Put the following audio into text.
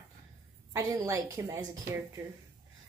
I didn't like him as a character.